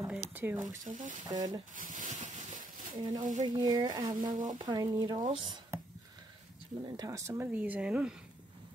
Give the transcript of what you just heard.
A bit too, so that's good. And over here I have my little pine needles. So I'm going to toss some of these in.